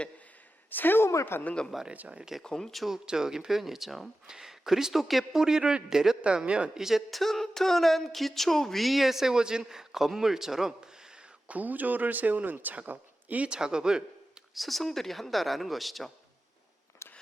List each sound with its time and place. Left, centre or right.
0.7 s speech: left
1.9 s speech: right
2.4 s speech: centre
2.9 s speech: centre
5.4 s speech: centre
6.2 s speech: right
6.7 s speech: centre
7.1 s a woman's voice: centre
11.4 s speech: right
12.9 s a sound: right
13.5 s speech: centre
14.5 s a woman's voice: centre